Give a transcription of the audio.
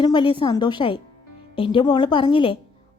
വലിയ സന്തോഷായി. എന്റെ മോള് പറഞ്ഞില്ലേ,